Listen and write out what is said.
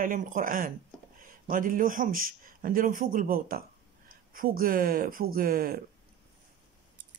عليهم القرآن، ما غادي نلوحهمش، غنديرهم فوق البوطه، فوق.